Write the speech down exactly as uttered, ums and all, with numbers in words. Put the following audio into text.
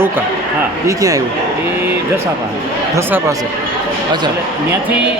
રોકા. હા. એ ક્યાં આવ્યું? એ ઢસા પાસે. ઢસા પાસે, અચ્છા. એટલે ત્યાંથી.